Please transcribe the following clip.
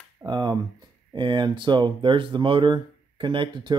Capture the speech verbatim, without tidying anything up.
Um, and so there's the motor connected to